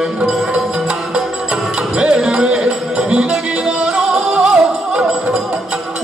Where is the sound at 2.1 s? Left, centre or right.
Centre.